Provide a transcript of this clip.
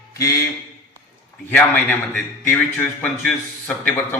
की ह्या महिन्यामध्ये 23, 24, 25 सप्टेंबरचा.